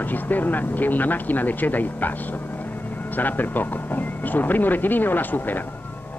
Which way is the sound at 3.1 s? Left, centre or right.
Left.